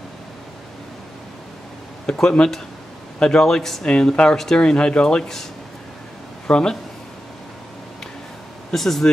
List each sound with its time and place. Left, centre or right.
2.0 s speech: centre
3.8 s speech: centre
8.7 s speech: centre